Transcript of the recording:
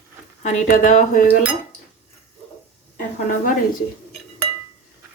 হানিটা দেওয়া হয়ে গেল। এখন আবার এই যে।